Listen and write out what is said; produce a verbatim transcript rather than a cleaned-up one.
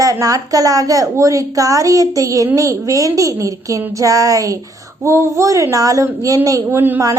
நாட்களாக ஒரு காரியத்தை எண்ணி வேண்டி நிற்கின்றாய். ஒவ்வொரு நாளும் என்னை உன் மன.